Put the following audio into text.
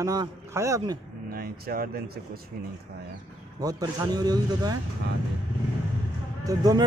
खाना खाया आपने? नहीं, 4 दिन से कुछ भी नहीं खाया। बहुत परेशानी हो रही होगी तो है? हाँ जी। तो 2 मिनट।